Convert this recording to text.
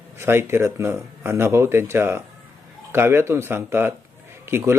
साहित्यरत्न अण्णाभाऊ त्यांच्या काव्यातून सांगतात की.